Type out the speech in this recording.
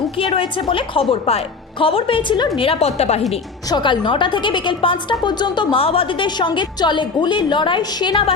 লুকিয়ে রয়েছে বলে খবর পায়। খবর পেয়েছিল নিরাপত্তা বাহিনী। সকাল 9টা থেকে বিকেল 5টা পর্যন্ত মাওবাদীদের সঙ্গে চলে গুলির লড়াই। সেনাবাহিনী।